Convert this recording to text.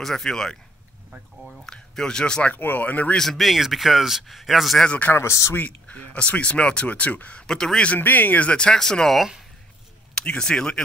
What does that feel like? Like oil. Feels just like oil. And the reason being is because it has a kind of a sweet smell to it too. But the reason being is that Texanol, you can see it